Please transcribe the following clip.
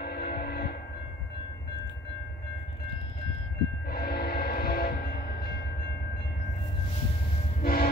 (no speech)